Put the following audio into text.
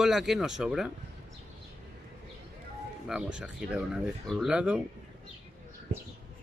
Con la que nos sobra, vamos a girar una vez por un lado.